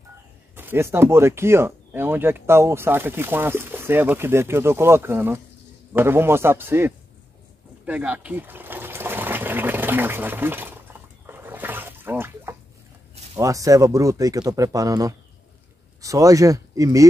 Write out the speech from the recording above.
Esse tambor aqui, ó, é onde é que tá o saco aqui com a ceva aqui dentro que eu tô colocando, ó. Agora eu vou mostrar pra você. Vou pegar aqui. Vou mostrar aqui. Ó. Ó a ceva bruta aí que eu tô preparando, ó. Soja e milho.